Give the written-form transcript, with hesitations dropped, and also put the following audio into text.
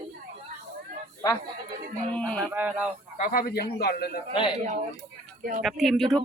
ไป นี่ ไปเรา เขาเข้าไปเถียงลุงดอนเลยเลย ใช่ กับทีมยูทูบ